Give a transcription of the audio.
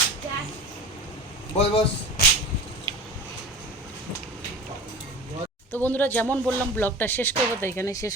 বস বস। তো বন্ধুরা, যেমন বললাম ব্লগটা শেষ করবো, তো এখানে শেষ।